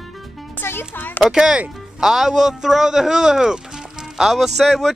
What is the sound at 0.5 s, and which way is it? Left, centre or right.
Speech, left.